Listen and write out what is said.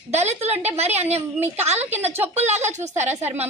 దళితులు అంటే మరి అన్యాయం, మీ కాళ్ళ కింద చెప్పుల్లాగా చూస్తారా సార్?